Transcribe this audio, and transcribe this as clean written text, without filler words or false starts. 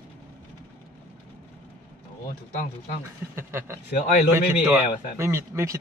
โอ้ถูกต้องถูกต้อง เสืออ้อยรถไม่มีแอร์ว่ะสั้น ไม่มีไม่ผิด